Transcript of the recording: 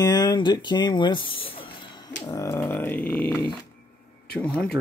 And it came with a 200.